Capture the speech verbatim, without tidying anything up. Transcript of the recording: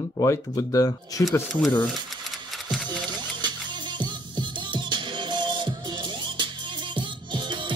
right, with the cheapest tweeter.